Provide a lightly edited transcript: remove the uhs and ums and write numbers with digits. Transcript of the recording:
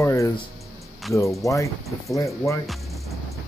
As the white, the flat white.